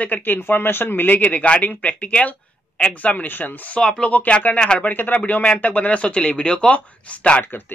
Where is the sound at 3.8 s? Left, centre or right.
Left.